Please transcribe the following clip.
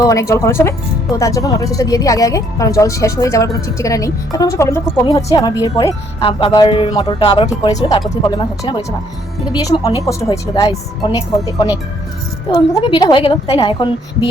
অনেক জল খরচ হবে, তো তার জন্য মোটর সুইচটা দিয়ে দিই আগে আগে, কারণ জল শেষ হয়ে যাওয়ার কোনো ঠিক ঠিকানা নেই। এখন অবশ্য প্রবলেমটা খুব কমই হচ্ছে। আমার বিয়ের পরে আবার মোটরটা আবারও ঠিক করেছিল, তারপর থেকে প্রবলেম আর হচ্ছে না বলেছে মা। কিন্তু বিয়ের সময় অনেক কষ্ট হয়েছিল গাইস, অনেক বলতে অনেক। তো তথাপি বিয়েটা হয়ে গেল, তাই না? এখন বিয়ে।